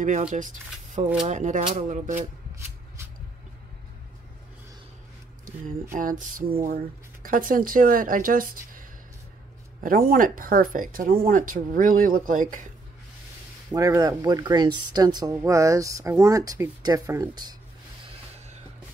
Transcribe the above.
Maybe I'll just flatten it out a little bit and add some more cuts into it. I don't want it perfect. I don't want it to really look like whatever that wood grain stencil was. I want it to be different.